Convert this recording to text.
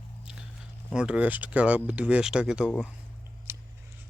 ನೋಡ್ರಿ, ಎಷ್ಟು ಕೆಳಗೆ ಬಿದ್ದು ವೇಸ್ಟ್ ಆಗಿದಾವು.